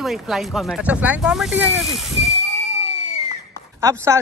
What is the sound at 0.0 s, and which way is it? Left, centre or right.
Speech, centre.